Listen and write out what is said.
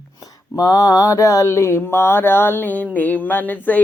మారాలి మారాలి నీ మనసే.